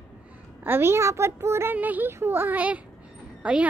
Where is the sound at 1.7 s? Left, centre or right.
Right.